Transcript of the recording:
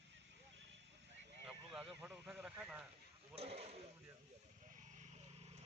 आप लोग आगे फोटो उठा के रखा ना, वो बोला मीडिया को।